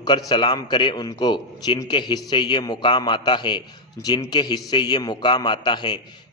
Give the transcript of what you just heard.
कर सलाम करे उनको जिनके हिस्से ये मुकाम आता है, जिनके हिस्से ये मुकाम आता है।